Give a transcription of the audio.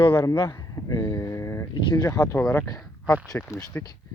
Videolarımda ikinci hat olarak hat çekmiştik.